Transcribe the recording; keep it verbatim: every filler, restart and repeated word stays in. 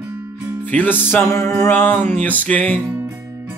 Feel the summer on your skin.